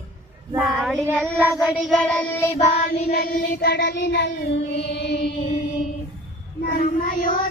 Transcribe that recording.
ನಾಡಿನೆಲ್ಲ ಗಡಿಗಳಲ್ಲಿ, ಬಾನಿನಲ್ಲಿ, ಕಡಲಿನಲ್ಲಿ ನಮ್ಮ ಯೋಧ.